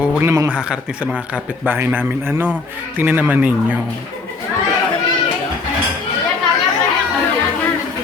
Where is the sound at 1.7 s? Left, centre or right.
Right.